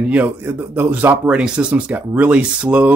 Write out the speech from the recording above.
You know, those operating systems got really slow.